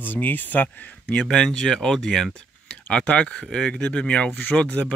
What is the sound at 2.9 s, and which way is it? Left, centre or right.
Speech, centre.